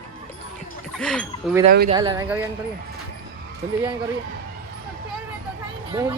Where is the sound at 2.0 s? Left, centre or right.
Centre.